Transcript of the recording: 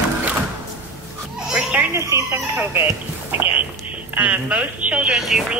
We're starting to see some COVID again. Most children do really